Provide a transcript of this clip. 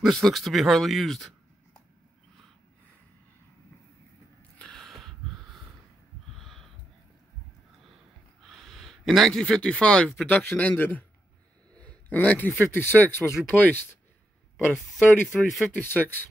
This looks to be hardly used. In 1955, production ended. In 1956, was replaced by the 3356.